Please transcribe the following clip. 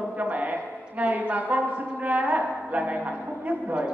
Cho mẹ. Ngày mà con sinh ra là ngày hạnh phúc nhất đời.